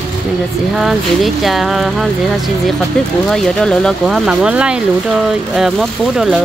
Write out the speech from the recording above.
Nws nkawd txiv ho ntxiv li cas ho ntxiv ho tsis ntxiv qhov twg kuv ho yuav rau lawv los kuv ho mam muab laij lus rau, muab pub rau lawv.